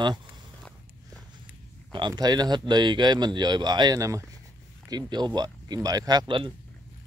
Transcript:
Cảm thấy nó hết đi cái mình dời bãi anh em ơi, kiếm chỗ bãi, kiếm bãi khác đánh.